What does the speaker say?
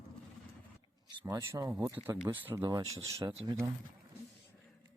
Смачно, ого, ти так швидко, давай щас ще тобі дам.